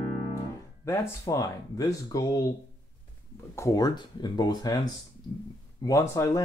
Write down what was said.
That's fine. This goal chord in both hands, once I land